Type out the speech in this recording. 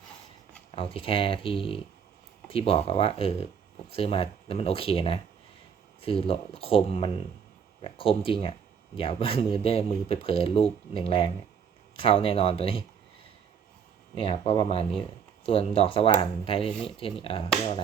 เอาที่แค่ที่บอกว่าเออผมซื้อมาแล้วมันโอเคนะ คือคมมันแบบคมจริงอะ่ะอย่ามือได้มือไปเผลอลูกหนึ่งแรง เข้าแน่นอนตัวนี้ เนี่ยก็ประมาณนี้ ส่วนดอกสว่านไทเทเนียมเรียกว่าอะไร